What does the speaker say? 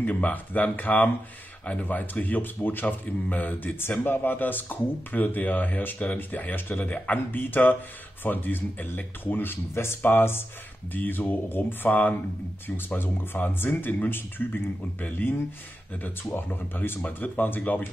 Gemacht. Dann kam eine weitere Hiobsbotschaft im Dezember war das. Coup, der Hersteller, nicht der Hersteller, der Anbieter von diesen elektronischen Vespas, die so rumfahren, beziehungsweise rumgefahren sind in München, Tübingen und Berlin. Dazu auch noch in Paris und Madrid waren sie, glaube ich.